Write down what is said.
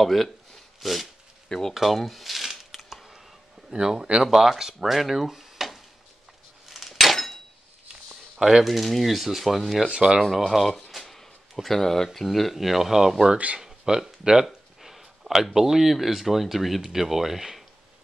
Of it, but it will come, you know, in a box, brand new. I haven't even used this one yet, so I don't know what kind of, you know, how it works. But that, I believe, is going to be the giveaway.